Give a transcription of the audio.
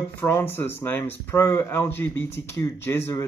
Francis names pro-LGBTQ Jesuit.